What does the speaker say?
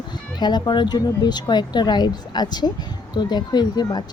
খেলা করার জন্য বেশ কয়েকটা রাইডস আছে। তো দেখো এদিকে বাচ্চা।